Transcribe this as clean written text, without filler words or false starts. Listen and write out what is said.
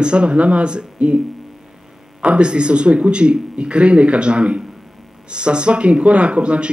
Sabah namaz i abdesti se u svojoj kući i krene ka džamiji. Sa svakim korakom, znači,